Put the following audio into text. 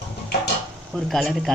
ஒரு கலரு.